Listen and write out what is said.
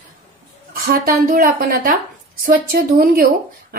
हा तांदूळ आपण आता स्वच्छ धुवून घेऊ.